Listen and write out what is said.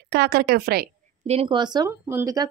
కాకరకాయ ఫ్రై. దీనికోసం ముందుగా